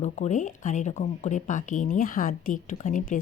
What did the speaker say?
করে আর এরকম করে পাকিয়ে নিয়ে হাত দিয়ে একটুখানি প্রেস।